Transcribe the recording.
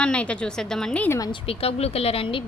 అయితే చూసేద్దామండి. ఇది మంచి peacock blue colour అండి.